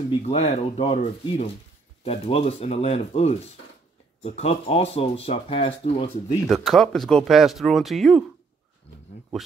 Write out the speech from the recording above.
And be glad, O daughter of Edom, that dwellest in the land of Uz. The cup also shall pass through unto thee. The cup is going to pass through unto you.